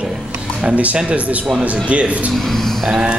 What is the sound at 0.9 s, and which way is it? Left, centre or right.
A man's voice, right.